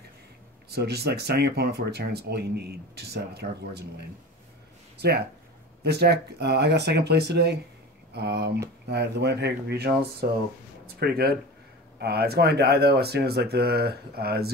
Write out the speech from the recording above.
So just like stunning your opponent for a turn is all you need to set with Darklords and win. So yeah, this deck, I got second place today at the Winnipeg Regionals, so it's pretty good. It's going to die though as soon as like the